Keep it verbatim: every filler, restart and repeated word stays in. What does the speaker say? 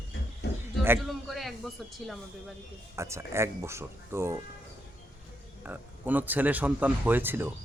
জোর জুলুম করে এক বছর ছিলাম ওদের বাড়িতে। আচ্ছা, এক বছর। তো আহ, কোনো ছেলে সন্তান হয়েছিল?